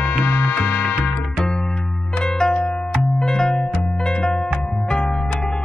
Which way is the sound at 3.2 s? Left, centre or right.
Centre.